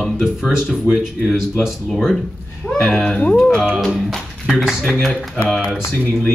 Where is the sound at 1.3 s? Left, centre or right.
Centre.